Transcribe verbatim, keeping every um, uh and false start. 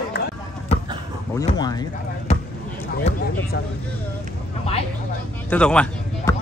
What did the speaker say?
Bộ nhớ ngoài. Tiếp tục các bạn.